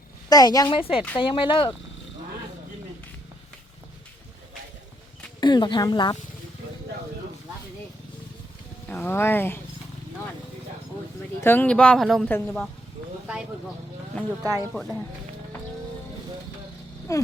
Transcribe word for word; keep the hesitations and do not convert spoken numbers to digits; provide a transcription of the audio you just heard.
แต่ยังไม่เสร็จแต่ยังไม่เลิก บักฮามรับ โอ้ย นอนโอ้ยสวัสดี ถึงอยู่บ่พัดลมถึงอยู่บ่ ไกลพุ่นบ่ มันอยู่ไกลโพดเลยฮะ